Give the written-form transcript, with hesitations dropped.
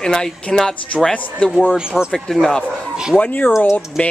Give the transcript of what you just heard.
And I cannot stress the word perfect enough. 1-year-old male.